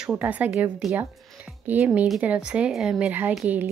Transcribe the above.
छोटा सा गिफ्ट दिया कि ये मेरी तरफ से मिरहा के।